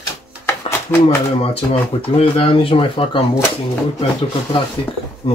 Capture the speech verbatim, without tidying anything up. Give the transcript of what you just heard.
Nu mai avem altceva în cutie, dar nici nu mai fac unboxing-uri pentru că practic nu.